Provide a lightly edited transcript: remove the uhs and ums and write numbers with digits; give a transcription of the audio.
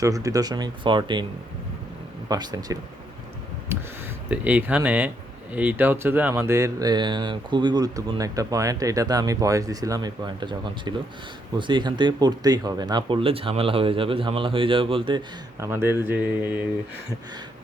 64.14% ছিল। তো এইখানে এইটা হচ্ছে যে আমাদের খুবই গুরুত্বপূর্ণ একটা পয়েন্ট। এটাতে আমি ভয়েস দিছিলাম, এই পয়েন্টটা যখন ছিল, বলছি এখান থেকে পড়তেই হবে, না পড়লে ঝামেলা হয়ে যাবে। ঝামেলা হয়ে যাবে বলতে আমাদের যে